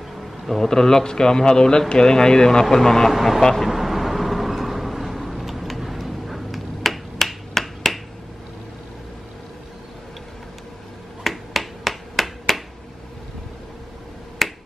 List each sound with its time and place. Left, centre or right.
0.6 s speech: centre
3.1 s speech: centre
3.6 s vehicle: centre
11.2 s finger snapping: centre
14.4 s finger snapping: centre